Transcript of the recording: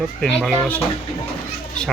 প্রেম ভালোবাসা।